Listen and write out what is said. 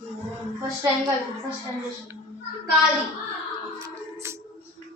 First time కలిపి, first time చేసాను. ఖాళీ.